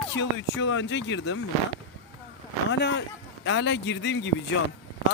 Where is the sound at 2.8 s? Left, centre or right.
Left.